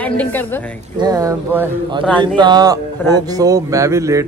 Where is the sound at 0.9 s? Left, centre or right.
Centre.